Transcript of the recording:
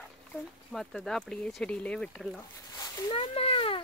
மற்றதை அப்படியே செடியிலே விட்டுறலாம்.